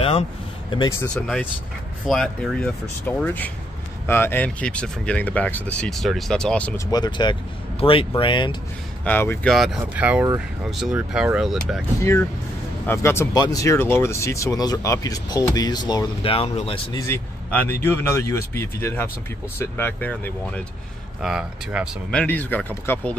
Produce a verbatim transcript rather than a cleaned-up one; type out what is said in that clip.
Down. It makes this a nice flat area for storage, uh, and keeps it from getting the backs of the seats dirty. So that's awesome. It's WeatherTech, great brand. Uh, we've got a power auxiliary power outlet back here. I've got some buttons here to lower the seats, so when those are up, you just pull these, lower them down, real nice and easy. Uh, and then you do have another U S B if you did have some people sitting back there and they wanted uh, to have some amenities. We've got a couple cup holders.